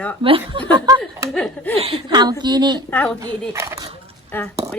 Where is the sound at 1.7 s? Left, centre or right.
Centre.